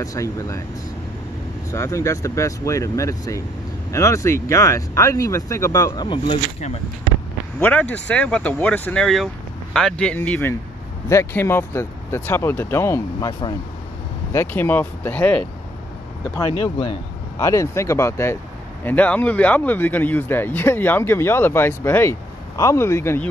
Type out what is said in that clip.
That's how you relax. So I think that's the best way to meditate. And honestly, guys, I didn't even think about, I'm gonna blow this camera. What I just said about the water scenario, I didn't even, that came off the top of the dome, my friend. That came off the head, the pineal gland. I didn't think about that. And that, I'm literally gonna use that. Yeah, I'm giving y'all advice, but hey, I'm literally gonna use